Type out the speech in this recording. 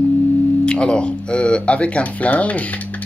Alors, avec un flange.